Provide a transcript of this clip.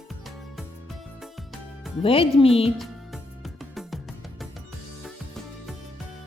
Ведмідь.